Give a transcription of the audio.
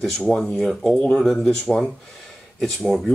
Is 1 year older than this one. It's more beautiful.